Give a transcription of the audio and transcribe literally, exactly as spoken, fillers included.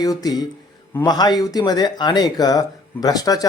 युती महायुतीमध्ये अनेक भ्रष्टाचार.